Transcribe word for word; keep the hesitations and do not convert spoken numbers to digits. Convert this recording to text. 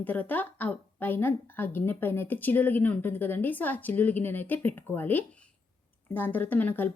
తర్వాత ఆ పైన ఆ గిన్నె పైన అయితే చిల్లుల గిన్నె ఉంటుంది కదండి, సో ఆ చిల్లుల గిన్నెనైతే పెట్టుకోవాలి. దాని తర్వాత మనం కలుపు.